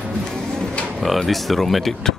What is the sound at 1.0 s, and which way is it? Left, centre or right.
Speech, centre.